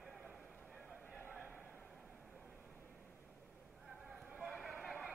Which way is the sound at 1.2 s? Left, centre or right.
Right.